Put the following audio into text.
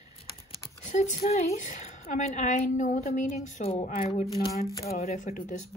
So it's nice. I mean, I know the meaning, so I would not refer to this.